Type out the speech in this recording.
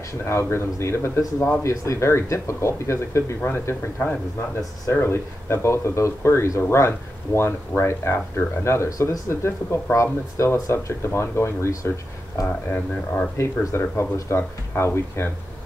Algorithms needed, but this is obviously very difficult because it could be run at different times. It's not necessarily that both of those queries are run one right after another. So this is a difficult problem. It's still a subject of ongoing research, and there are papers that are published on how we can